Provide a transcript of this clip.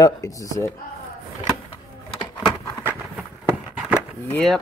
Yep, it's it. Yep.